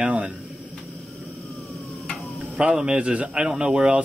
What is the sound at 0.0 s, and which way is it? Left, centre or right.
Speech, right.